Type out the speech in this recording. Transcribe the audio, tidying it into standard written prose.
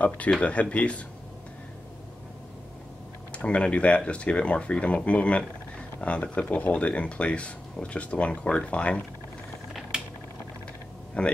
Up to the headpiece. I'm going to do that just to give it more freedom of movement. The clip will hold it in place with just the one cord fine. And the